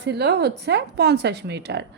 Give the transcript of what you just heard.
ছিল হচ্ছে 50 মিটার।